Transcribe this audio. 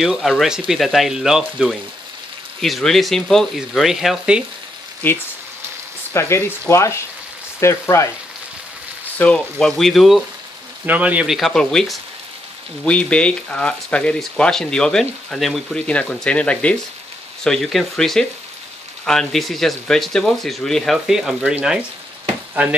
You a recipe that I love doing. It's really simple, it's very healthy. It's spaghetti squash stir fry. So what we do normally every couple of weeks, we bake a spaghetti squash in the oven and then we put it in a container like this, so you can freeze it. And this is just vegetables, it's really healthy and very nice. And